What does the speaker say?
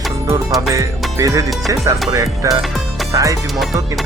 সুন্দরভাবে বেঁধে দিচ্ছে। তারপরে একটা সাইজ মতো কিন্তু।